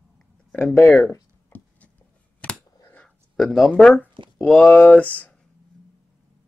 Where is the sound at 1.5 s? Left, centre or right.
Left.